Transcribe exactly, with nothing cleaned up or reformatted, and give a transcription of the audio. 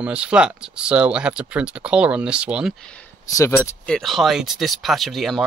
Almost flat, so I have to print a collar on this one so that it hides this patch of the M R.